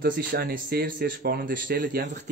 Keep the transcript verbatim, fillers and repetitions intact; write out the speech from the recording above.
Das ist eine sehr, sehr spannende Stelle, die einfach